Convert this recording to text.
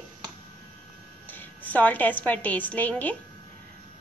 Salt as per test लेंगे।